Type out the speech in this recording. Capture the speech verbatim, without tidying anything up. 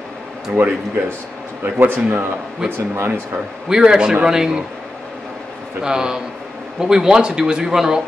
And what are you guys like? What's in the what's in Ronnie's car? We were actually running. Um, what we want to do is we run.